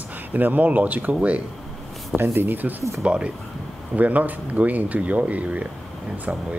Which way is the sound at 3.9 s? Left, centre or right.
Right.